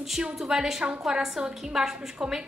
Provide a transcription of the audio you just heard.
Tu vai deixar um coração aqui embaixo nos comentários.